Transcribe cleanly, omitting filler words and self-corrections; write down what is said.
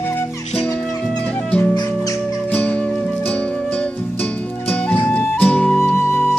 (no speech)